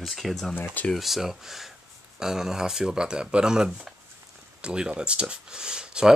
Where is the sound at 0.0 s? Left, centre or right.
Centre.